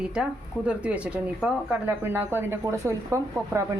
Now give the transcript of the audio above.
തീറ്റ കുതിർത്തി വെച്ചിട്ടുണ്ട്. ഇപ്പോൾ കടലപ്പിണ്ണാക്കും അതിന്റെ കൂടെ സ്വല്പം കൊപ്ര.